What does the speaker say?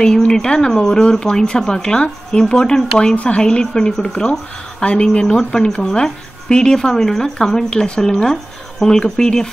யூனிட்டாக நம்ம ஒரு ஒரு பாயிண்ட்ஸாக பார்க்கலாம். இம்பார்ட்டன்ட் பாயிண்ட்ஸை ஹைலைட் பண்ணி கொடுக்குறோம், அதை நீங்கள் நோட் பண்ணிக்கோங்க. பிடிஎஃபாக வேணும்னா கமெண்ட்டில் சொல்லுங்கள், உங்களுக்கு பிடிஎஃப்.